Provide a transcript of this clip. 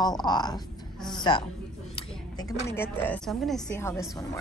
Off. So I think I'm gonna get this. So I'm gonna see how this one works.